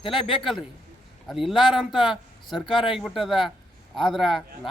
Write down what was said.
ತಲೆ ಬೇಕಲ್ರಿ. ಅದು ಇಲ್ಲಾರಂತ ಸರ್ಕಾರ ಆಗಿಬಿಟ್ಟದ. ಆದ್ರೆ.